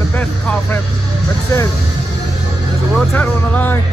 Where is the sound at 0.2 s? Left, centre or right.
Centre.